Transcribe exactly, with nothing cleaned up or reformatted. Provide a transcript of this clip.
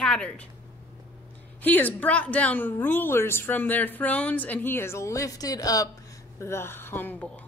He has brought down rulers from their thrones, and he has lifted up the humble.